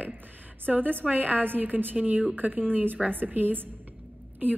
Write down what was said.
So this way, as you continue cooking these recipes, you